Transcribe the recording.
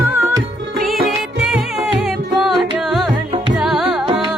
পীড়িতে পরাণ।